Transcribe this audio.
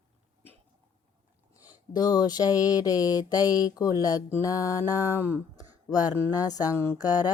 దోషైరేతైః కులఘ్నానాం వర్ణసంకర.